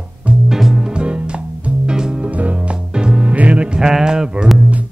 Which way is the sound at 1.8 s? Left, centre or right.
Centre.